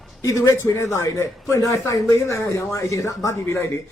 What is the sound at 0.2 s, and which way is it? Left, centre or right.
Speech, left.